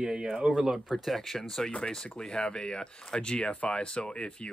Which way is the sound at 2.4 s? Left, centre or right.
Left.